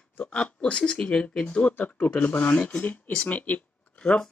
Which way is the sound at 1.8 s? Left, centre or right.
Left.